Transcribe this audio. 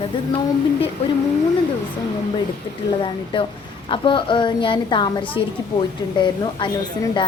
നോമ്പിന്റെ ഒരു 3 ദിവസം മുമ്പ് എടുത്തിട്ടുള്ളതാണ് കേട്ടോ. അപ്പോൾ ഞാൻ താമരശ്ശേരിക്ക് പോയിട്ടുണ്ടായിരുന്നു. അനൂസിനും.